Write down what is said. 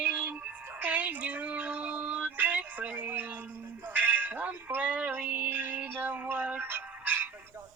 A new refrain, and carry the word.